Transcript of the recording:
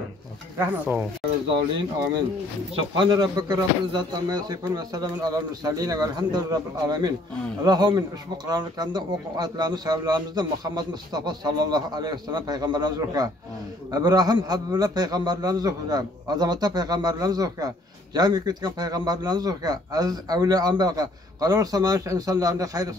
Rahmat. Sog' bo'ling. Zolin, amin. Subhana rabbika robbil izzati amma yasifun va salamun alal mursalin valhamdulillahi robbil alamin. Allohum ushbu Qur'oni Karimda o'qib oyatlarimiz, savoblarimizni Muhammad Mustafa sallallohu alayhi vasallam payg'ambarimiz ruhiga, Ibrohim Habibulloh payg'ambarlarimiz ruhiga, Azam ota payg'ambarlarimiz ruhiga, jami o'tgan payg'ambarlarimiz ruhiga, aziz avliyo anbiyoga, qolaversa mana shu insonlarni xayr.